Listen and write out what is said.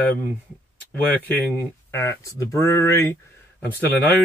working at the brewery. I'm still an